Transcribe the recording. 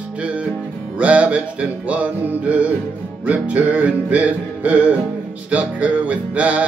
Her, ravaged and plundered, ripped her and bit her, stuck her with knives.